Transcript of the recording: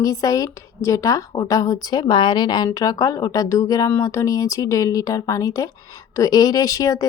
Fungicide যেটা, ওটা হচ্ছে বায়ারের অ্যান্ট্রাকল, ওটা 2 গ্রাম মতো নিয়েছি 1.5 লিটার পানিতে। তো এই রেশিওতে।